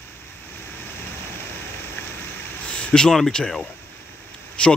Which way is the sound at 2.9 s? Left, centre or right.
Centre.